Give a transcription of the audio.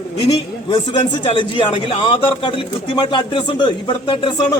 ഇനി residence challenge ചെയ്യുകയാണെങ്കിൽ ആധാർ കാർഡിൽ കൃത്യമായിട്ടുള്ള അഡ്രസ് ഉണ്ട്, ഇവിടുത്തെ അഡ്രസ്സാണ്.